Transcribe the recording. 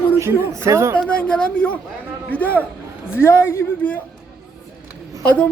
Şimdi Yok, sezon Kanatlardan gelen yok. Bir de Ziya gibi bir adam.